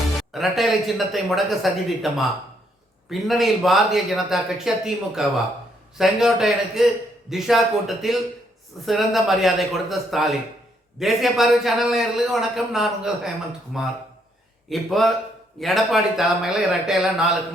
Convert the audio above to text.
இரட்டை இலை சின்னத்தை முடக்க சதி திட்டமா? பின்னணியில் பாரதிய ஜனதா கட்சியா திமுகவா? செங்கோட்டையனுக்கு திஷா கூட்டத்தில் சிறந்த மரியாதை கொடுத்த ஸ்டாலின். தேசிய பார்வை சேனல் நேயர்களுக்கு வணக்கம். நான் உங்கள் ஹேமந்த் குமார். இப்போ எடப்பாடி தலைமையில் இரட்டையில 4க்கு